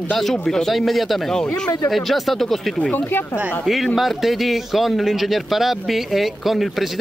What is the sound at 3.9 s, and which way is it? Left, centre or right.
Speech, centre.